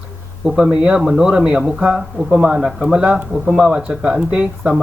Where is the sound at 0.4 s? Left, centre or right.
Centre.